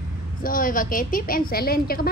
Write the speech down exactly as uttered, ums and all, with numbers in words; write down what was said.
Rồi và kế tiếp em sẽ lên cho các bác.